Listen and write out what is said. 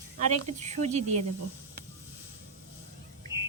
আর একটু সুজি দিয়ে দেব।